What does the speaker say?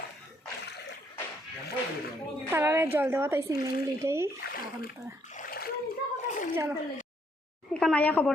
তারারে জল দেওয়াত আইছি মেইনলি এটাই। এখন তারা চলো, এখানে আইয়া খবর।